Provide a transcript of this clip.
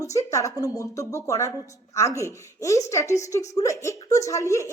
উচিত তারা কোনো মন্তব্য করার আগে এই স্ট্যাটিস্টিক্সগুলো একটু ঝালিয়ে।